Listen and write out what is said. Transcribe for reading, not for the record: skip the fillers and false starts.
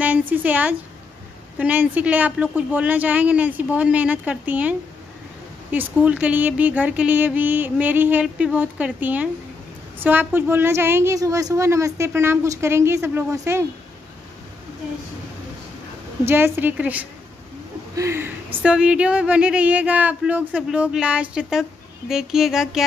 Nancy से आज। तो नैन्सी के लिए आप लोग कुछ बोलना चाहेंगे? नैन्सी बहुत मेहनत करती हैं, स्कूल के लिए भी, घर के लिए भी, मेरी हेल्प भी बहुत करती हैं। सो आप कुछ बोलना चाहेंगे? सुबह सुबह नमस्ते प्रणाम कुछ करेंगे सब लोगों से? जय श्री कृष्ण। सो वीडियो में बने रहिएगा आप लोग, सब लोग लास्ट तक देखिएगा क्या।